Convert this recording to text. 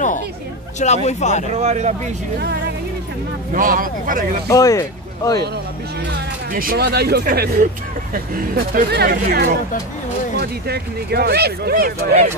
No, ce la puoi fare. Provare la bici? No, raga, io mi ci ammazzo. No, ma guarda che la bici. Oye, oye. No, la bici l'ho provata io stesso. Che dico? Un po' di tecnica secondo me.